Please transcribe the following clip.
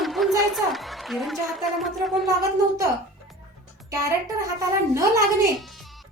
संपून जायचं. किरणच्या हाताला मात्र कोण लागत नव्हतं. कॅरेक्टर हाताला न लागणे.